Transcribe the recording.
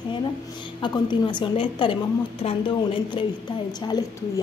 A continuación les estaremos mostrando una entrevista hecha al estudiante.